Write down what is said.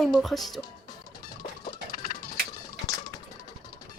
타임으로 가시죠.